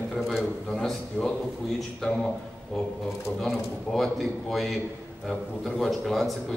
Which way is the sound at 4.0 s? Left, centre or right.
Centre.